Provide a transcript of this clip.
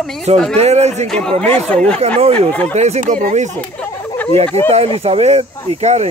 Soltera y sin compromiso, busca novio, soltera y sin compromiso. Y aquí está Elizabeth y Karen.